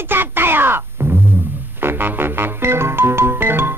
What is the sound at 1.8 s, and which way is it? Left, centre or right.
Music, right.